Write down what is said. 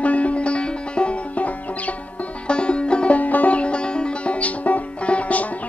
(no speech)